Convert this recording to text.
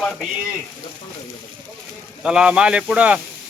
चला, माल आहे पुढं.